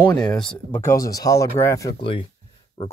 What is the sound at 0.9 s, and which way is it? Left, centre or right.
Speech, centre.